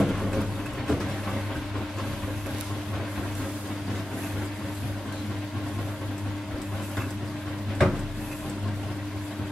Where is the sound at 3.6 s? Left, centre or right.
Centre.